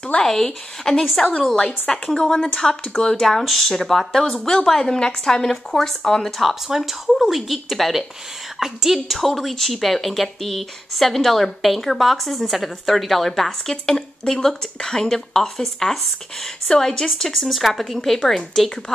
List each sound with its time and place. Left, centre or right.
0.2 s a woman's voice: centre
6.4 s a woman's voice: centre
8.9 s a woman's voice: centre
17.4 s a woman's voice: centre